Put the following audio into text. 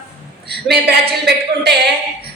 మేము బ్యాచీలు పెట్టుకుంటే.